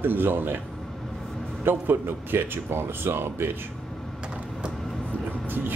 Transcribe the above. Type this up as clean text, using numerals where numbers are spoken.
On there. Don't put no ketchup on the son of a bitch.